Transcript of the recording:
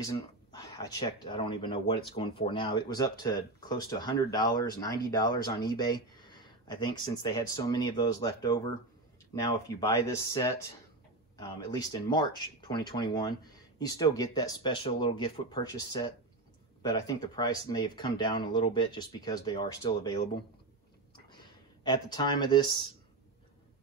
I checked, I don't even know what it's going for now. It was up to close to $100, $90 on eBay, I think, since they had so many of those left over. Now, if you buy this set, at least in March 2021, you still get that special little gift with purchase set. But I think the price may have come down a little bit just because they are still available. At the time of this